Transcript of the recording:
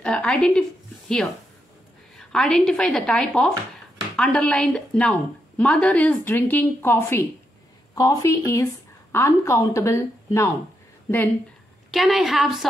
Identify the type of underlined noun. Mother is drinking coffee. Coffee is uncountable noun. Then, can I have some